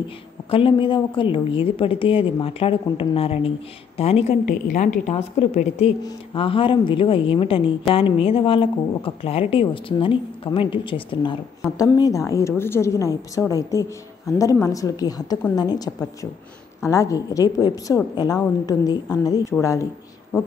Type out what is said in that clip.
ఒకళ్ళ మీద ఒకళ్ళు ఏది పడితే అది మాట్లాడుకుంటున్నారని, దానికంటే ఇలాంటి టాస్కులు పెడితే ఆహారం విలువ ఏమిటని దాని మీద వాళ్లకు ఒక క్లారిటీ వస్తుందని కమెంట్లు చేస్తున్నారు. మొత్తం మీద ఈరోజు జరిగిన ఎపిసోడ్ అయితే అందరి మనసులకి హత్తుకుందనే చెప్పచ్చు. అలాగే రేపు ఎపిసోడ్ ఎలా ఉంటుంది అన్నది చూడాలి.